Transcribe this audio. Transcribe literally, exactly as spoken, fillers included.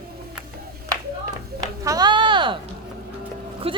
강아!